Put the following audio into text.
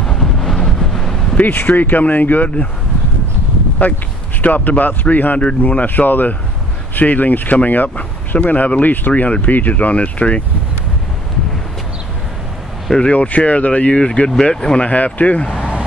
Peach tree coming in good. I stopped about 300 when I saw the seedlings coming up. So I'm going to have at least 300 peaches on this tree. There's the old chair that I use a good bit when I have to.